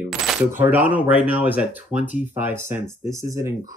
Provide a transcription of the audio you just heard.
So Cardano right now is at 25 cents. This is an